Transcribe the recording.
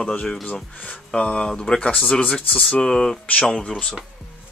Даже ви влизам. Добре, как се заразихте с шано вируса?